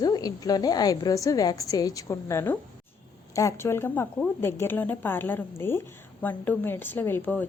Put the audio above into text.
ఇంట్లోనే eyebrows wax చేయించుకుంటున్నాను. యాక్చువల్గా మాకు దగ్గరలోనే పార్లర్ ఉంది, 1-2 మినిట్స్లో వెళ్ళిపోవచ్చు.